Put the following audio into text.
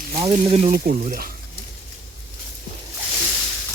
അതെന്നെ ഇതിന്റെ ഉള്ളിൽ കൊള്ളൂല.